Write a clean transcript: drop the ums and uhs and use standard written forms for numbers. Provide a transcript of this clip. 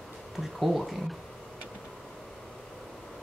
Pretty cool looking.